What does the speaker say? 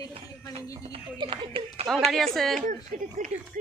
আমার গাড়ি আছে।